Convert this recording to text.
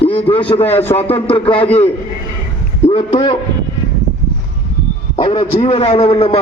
ಈ ದೇಶದ ಸ್ವಾತಂತ್ರ್ಯಕ್ಕಾಗಿ ಇವತ್ತು ಅವರ ಜೀವದಾನವನ್ನು.